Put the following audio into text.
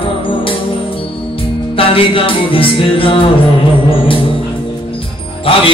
ტავი გამოდის ვეღარ.